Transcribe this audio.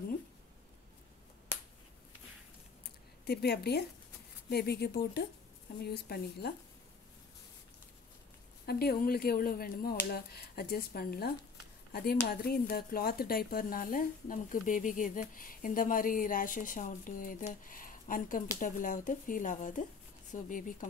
திருப்பி அப்படியே பேபிக்கு போட்டு நம்ம யூஸ் பண்ணிக்கலாம். அப்படியே உங்களுக்கு எவ்வளோ வேணுமோ அவ்வளோ அட்ஜஸ்ட் பண்ணலாம். அதே மாதிரி இந்த கிளாத் டைப்பர்னால நமக்கு பேபிக்கு எது எந்த மாதிரி ரேஷஸ் ஆகட்டும், எது அன்கம்ஃபர்டபுள் ஆகுது ஃபீல் ஆகாது. So baby.